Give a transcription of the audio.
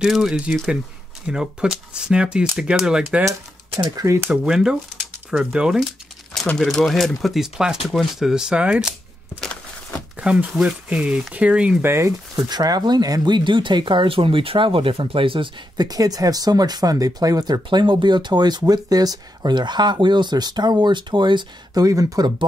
Do is you can, you know, snap these together like that. Kind of creates a window for a building. So I'm going to go ahead and put these plastic ones to the side. Comes with a carrying bag for traveling, and we do take ours when we travel different places. The kids have so much fun. They play with their Playmobil toys with this, or their Hot Wheels, their Star Wars toys. They'll even put a ball.